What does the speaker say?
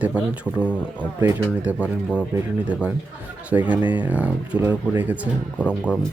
পারেন, ছোট প্লেটও নিতে পারেন, বড় প্লেটও নিতে পারেন। সো এখানে চুলার উপর রেখেছে গরম গরম।